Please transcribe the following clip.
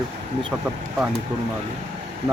मी स्वतः पाहणी करून आलो.